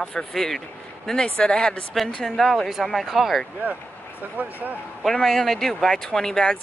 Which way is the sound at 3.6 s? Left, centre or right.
Right.